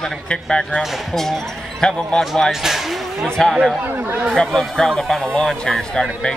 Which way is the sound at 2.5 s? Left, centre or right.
Centre.